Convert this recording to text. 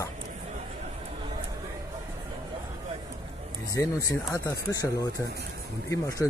Wir sehen uns in alter Frische, Leute. Und immer schön.